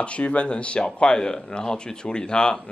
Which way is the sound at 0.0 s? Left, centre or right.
Left.